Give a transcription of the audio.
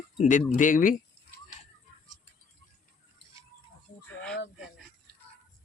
দেখবি। সব জানে।